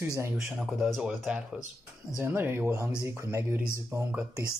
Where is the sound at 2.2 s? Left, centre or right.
Right.